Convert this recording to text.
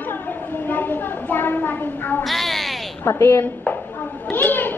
Jangan matiin awas. Matiin.